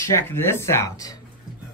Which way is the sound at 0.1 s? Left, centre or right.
Centre.